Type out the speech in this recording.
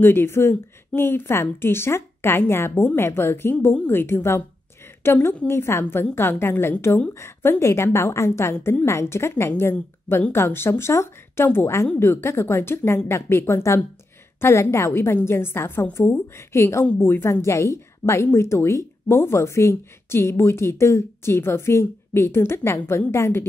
Người địa phương, nghi phạm truy sát cả nhà bố mẹ vợ khiến 4 người thương vong. Trong lúc nghi phạm vẫn còn đang lẫn trốn, vấn đề đảm bảo an toàn tính mạng cho các nạn nhân vẫn còn sống sót trong vụ án được các cơ quan chức năng đặc biệt quan tâm. Theo lãnh đạo Ủy ban nhân dân xã Phong Phú, hiện ông Bùi Văn Giải, 70 tuổi, bố vợ Phiên, chị Bùi Thị Tư, chị vợ Phiên, bị thương tích nặng vẫn đang được.